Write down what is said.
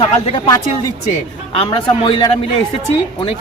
সকাল থেকে পাঁচিল দিচ্ছে, আমরা সব মহিলারা মিলে এসেছি, অনেক।